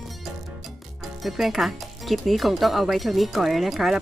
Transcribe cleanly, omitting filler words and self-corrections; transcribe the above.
เพื่อนๆคะคลิปนี้คงต้องเอาไว้เท่านี้ก่อนแล้วนะคะแล้ว